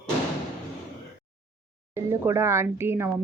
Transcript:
ಇಲ್ಲೂ ಕೂಡ ಆಂಟಿ ನಮ್ಮ.